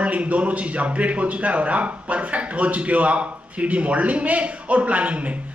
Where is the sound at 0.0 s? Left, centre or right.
Right.